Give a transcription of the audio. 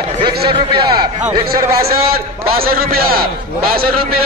61 रुपया, 61, 62, 62 रुपया, 62 रुपया.